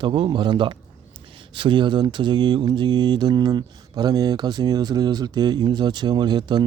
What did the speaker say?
말한다. 수리하던 터적이 움직이던 바람에 가슴이 으스러졌을 때 임사체험을 했던.